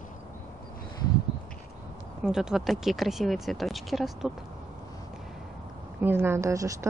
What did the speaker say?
Тут вот такие красивые цветочки растут. Не знаю даже, что.